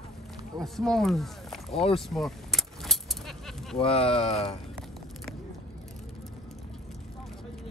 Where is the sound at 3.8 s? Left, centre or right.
Centre.